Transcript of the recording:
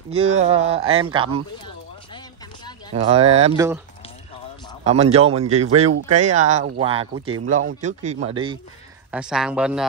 Với em cầm. Rồi em đưa. Mình vô mình review cái quà của chị Hồng Loan trước khi mà đi sang bên.